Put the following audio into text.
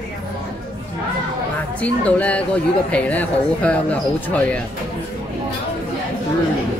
哇！煎到咧個魚個皮咧好香啊，好脆啊！嗯。